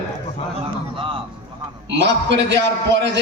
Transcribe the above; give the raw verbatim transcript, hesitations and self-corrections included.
মাফ করে দেওয়ার পরে যে।